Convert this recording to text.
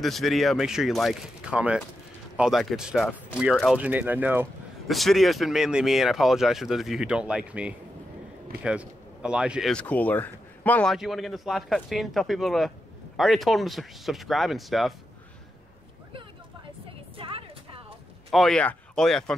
This video, make sure you like, comment, all that good stuff. We are Elgin Nate, and I know this video has been mainly me, and I apologize for those of you who don't like me, because Elijah is cooler. Come on, Elijah, you want to get in this last cutscene? Tell people to... I already told them to subscribe and stuff. We're gonna go buy a Sega Saturn now. Oh, yeah. Oh, yeah. Fun.